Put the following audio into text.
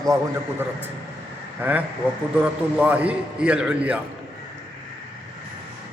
അള്ളാഹുവിന്റെ ഖുദ്റത്ത്. വഖുദ്റത്തുല്ലാഹി ഹിയൽ ഉല്യ.